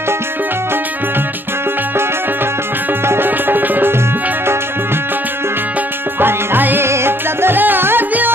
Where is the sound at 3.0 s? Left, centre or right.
Right.